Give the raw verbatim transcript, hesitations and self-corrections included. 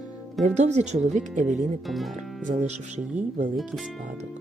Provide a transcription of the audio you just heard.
Невдовзі чоловік Евеліни помер, залишивши їй великий спадок.